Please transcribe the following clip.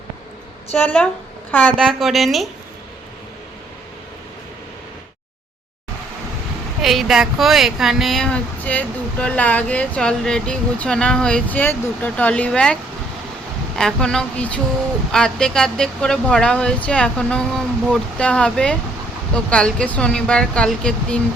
চলো খাওয়া দাওয়া করে নি। এই দেখো এখানে হচ্ছে দুটো লাগেজ অলরেডি গুছানো হয়েছে, দুটো ট্রলি ব্যাগ এখনও কিছু আর্ধেক আর্ধেক করে ভরা হয়েছে, এখনও ভরতে হবে। তো কালকে শনিবার, কালকের দিন।